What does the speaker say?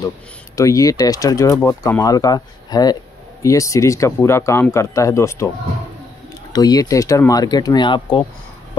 तो ये टेस्टर जो है बहुत कमाल का है, ये सीरीज का पूरा काम करता है दोस्तों। तो ये टेस्टर मार्केट में आपको